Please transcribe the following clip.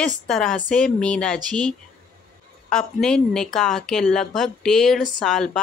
इस तरह से मीना जी अपने निकाह के लगभग 1.5 साल बाद।